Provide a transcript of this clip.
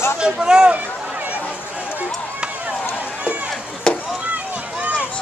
Keep it up!